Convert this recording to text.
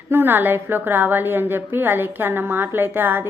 నువ్వు నా లైఫ్లోకి రావాలి అని చెప్పి అలేఖ్య అన్న మాటలైతే ఆది.